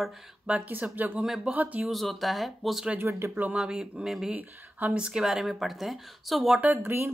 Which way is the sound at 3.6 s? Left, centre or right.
Centre.